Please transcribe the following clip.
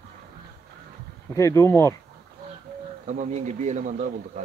Okay, do more. Tamam yenge, bir eleman daha bulduk.